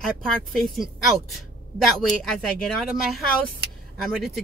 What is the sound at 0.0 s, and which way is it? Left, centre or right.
A woman's voice, centre.